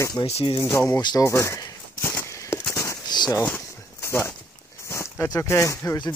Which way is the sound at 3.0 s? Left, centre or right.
Left.